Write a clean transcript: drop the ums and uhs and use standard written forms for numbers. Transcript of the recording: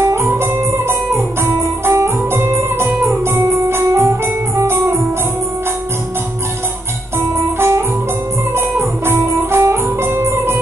(no speech)